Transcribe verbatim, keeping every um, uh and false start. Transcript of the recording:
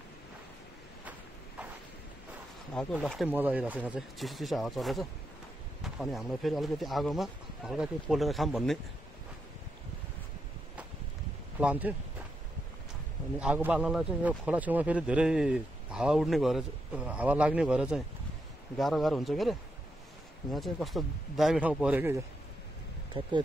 आएको लास्टै मजा आइरहेको छ यहाँ चाहिँ, चिसो चिसो हावा चलेछ। अनि हामीलाई फेरि अलिकति आगोमा हल्का केही पोलेर खाऊँ भन्ने प्लान थियो। अनि आगो बाल्नलाई चाहिँ यो खोला छेउमा फेरि धेरै हावा उड्ने भएर हावा लाग्ने भएर चाहिँ गाह्रो गाह्रो हुन्छ के अरे। यहाँ चाहिँ कस्तो दामी ठाउँ पऱ्यो क्या यो, ठ्याक्कै।